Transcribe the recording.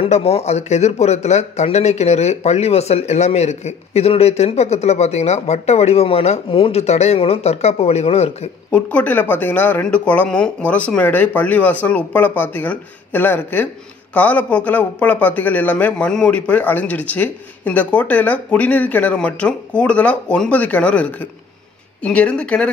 மண்டபம், அதுக்கு எதிர்ப்புறத்தில் தண்டனை கிணறு, பள்ளிவாசல் எல்லாமே இருக்குது. இதனுடைய தென்பக்கத்தில் பார்த்தீங்கன்னா வட்ட வடிவமான 3 தடயங்களும் தற்காப்பு வழிகளும் இருக்குது. உட்கோட்டையில் பார்த்தீங்கன்னா 2 குளமும், முரசு மேடை, பள்ளிவாசல், உப்பள பாத்திகள் எல்லாம் இருக்குது. காலப்போக்கில் உப்பள பாத்திகள் எல்லாமே மண் மூடி போய் அழிஞ்சிடுச்சு. இந்த கோட்டையில் குடிநீர் கிணறு மற்றும் கூடுதலாக 9 கிணறு இருக்குது. இங்கேருந்து கிணறு.